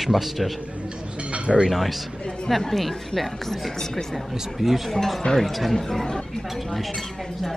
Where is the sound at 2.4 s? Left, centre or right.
Centre.